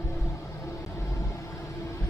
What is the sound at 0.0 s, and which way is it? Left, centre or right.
Vehicle, left.